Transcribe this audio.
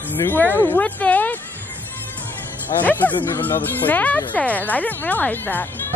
We're with it. I honestly didn't even know this place was here. Massive. I didn't realize that.